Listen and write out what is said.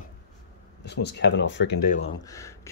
This one's Kevin all freaking day long.